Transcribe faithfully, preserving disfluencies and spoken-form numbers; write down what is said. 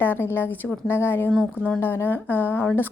കിട്ടാറില്ല. കിച്ചുക്കുട്ടന്റെ കാര്യം നോക്കുന്നതുകൊണ്ട് അവനെ അവളുടെ.